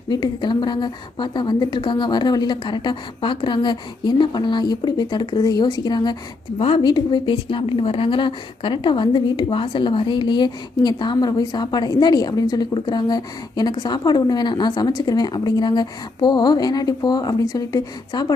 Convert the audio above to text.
வீட்டுக்கு கிளம்புறாங்க. பார்த்தா வந்துட்டுருக்காங்க. வர்ற வழியில் கரெக்டாக பார்க்குறாங்க. என்ன பண்ணலாம், எப்படி போய் தடுக்கிறது யோசிக்கிறாங்க. வா வீட்டுக்கு போய் பேசிக்கலாம் அப்படின்னு வர்றாங்களா. கரெக்டாக வந்து வீட்டுக்கு வாசலில் வரையிலேயே இங்கே தாமரை போய் சாப்பாடை இந்தாடி அப்படின்னு சொல்லி கொடுக்குறாங்க. எனக்கு சாப்பாடு ஒன்று வேணாம், நான் சமைச்சுக்கிருவேன் அப்படிங்கிறாங்க. போ வேணாட்டி போ அப்படின்னு சொல்லிட்டு சாப்பாடு.